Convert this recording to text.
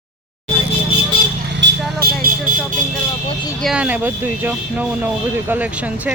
ચાલો ગાઈસ, જો શોપિંગ કરવા પહોંચી ગયા અને બધું જો નવું નવું બધું કલેક્શન છે.